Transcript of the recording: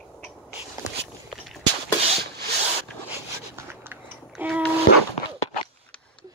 And